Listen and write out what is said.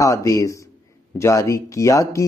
आदेश जारी किया कि।